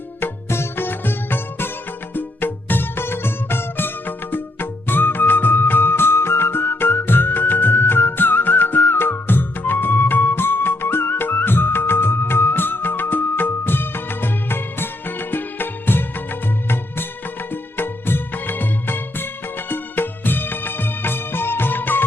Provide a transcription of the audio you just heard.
(no speech)